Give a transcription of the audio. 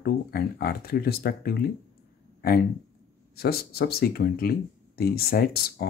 R2 and R3 respectively, and subsequently the sets